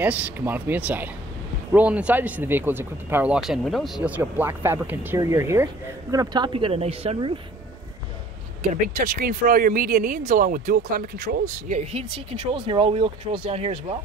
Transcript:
Yes, come on with me inside. Rolling inside, you see the vehicle is equipped with power locks and windows. You also got black fabric interior here. Looking up top, you got a nice sunroof. Got a big touchscreen for all your media needs, along with dual climate controls. You got your heated seat controls and your all-wheel controls down here as well.